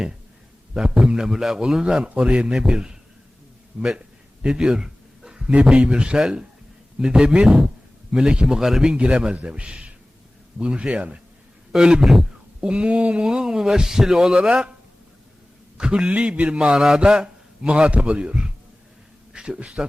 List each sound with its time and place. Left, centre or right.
0.7 s a man's voice: centre
4.4 s a sound: centre
5.6 s a man's voice: centre
9.0 s a man's voice: right
9.6 s speech: centre
10.6 s a man's voice: right
15.8 s a man's voice: centre